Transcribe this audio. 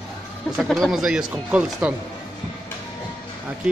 Nos acordamos de ellos con Cold Stone. Aquí.